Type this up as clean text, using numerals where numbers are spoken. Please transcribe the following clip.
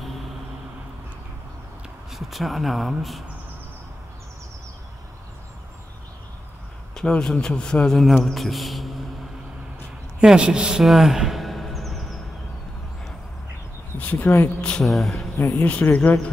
It's the Tatton Arms. Closed until further notice. Yes, it's a great. It used to be a great.